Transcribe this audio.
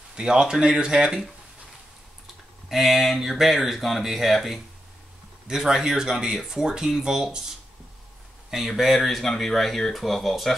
The alternator's happy, and your battery is going to be happy. This right here is going to be at 14 volts, and your battery is going to be right here at 12 volts.